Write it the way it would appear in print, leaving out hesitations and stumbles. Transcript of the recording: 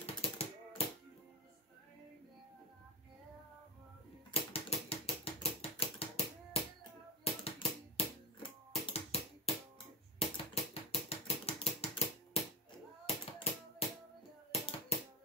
You're the cutest thing that I ever did see. I really love your features, wanna shake your tree. Love it, love it, love it, love it, love it, love it.